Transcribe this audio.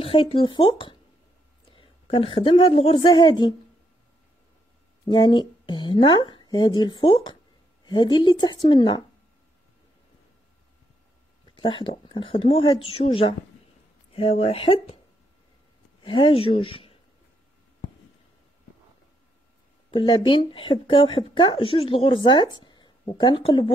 الخيط للفوق كنخدم هاد الغرزه هادي، يعني هنا هادي الفوق هادي اللي تحت منها. تلاحظوا كنخدموا هاد الجوجه، ها واحد ها جوج، كل بين حبكة وحبكه جوج الغرزات، وكنقلبوا.